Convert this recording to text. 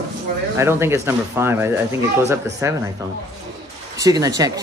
I don't think it's number 5. I think it goes up to 7, I thought. She's gonna check.